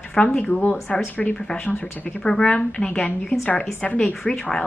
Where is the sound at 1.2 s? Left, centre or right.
Centre.